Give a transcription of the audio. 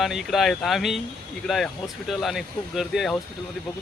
आणि इकडं आहेत आम्ही, इकडं आहे हॉस्पिटल आणि खूप गर्दी आहे हॉस्पिटलमध्ये. बघू.